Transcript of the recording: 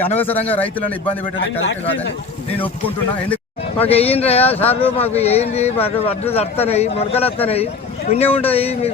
అనవసరంగా రైతులను ఇబ్బంది పెట్టడం కరెక్ట్ కాదని నేను ఒప్పుకుంటున్నా. మాకు వేయండి సార్లు, మాకు వేయండి, వడ్లు తడుతున్నాయి, మొలకలు వస్తున్నాయి, పుణ్యం ఉంటుంది. మీకు.